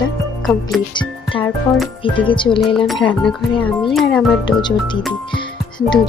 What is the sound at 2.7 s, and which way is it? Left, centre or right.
Speech, centre.